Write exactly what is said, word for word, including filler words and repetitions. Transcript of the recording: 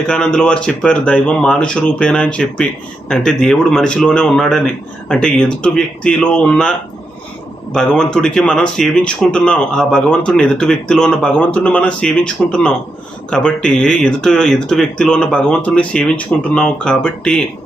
వివేకానందుల వారు చెప్పారు, దైవం మానుష రూపేనా అని చెప్పి. అంటే దేవుడు మనిషిలోనే ఉన్నాడని. అంటే ఎదుటి వ్యక్తిలో ఉన్న భగవంతుడికి మనం సేవించుకుంటున్నాం. ఆ భగవంతుడిని, ఎదుటి వ్యక్తిలో ఉన్న భగవంతుడిని మనం సేవించుకుంటున్నాం. కాబట్టి ఎదుటి ఎదుటి వ్యక్తిలో ఉన్న భగవంతుడిని సేవించుకుంటున్నాం కాబట్టి.